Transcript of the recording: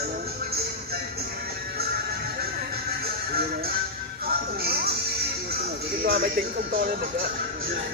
Cái loa máy tính không to lên được nữa.